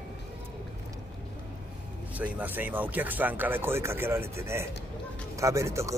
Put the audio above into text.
すいません、今お客さんから声かけられてね、食べるとこ。